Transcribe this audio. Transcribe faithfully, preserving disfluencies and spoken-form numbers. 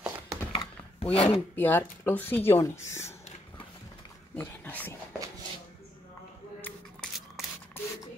Voy a limpiar los sillones. Miren así.